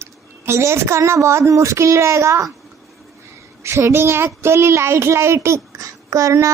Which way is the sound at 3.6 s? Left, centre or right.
Right.